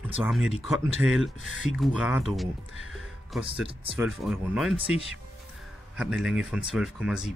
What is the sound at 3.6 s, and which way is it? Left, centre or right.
Speech, centre.